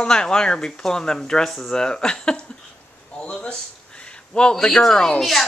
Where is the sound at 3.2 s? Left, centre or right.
Centre.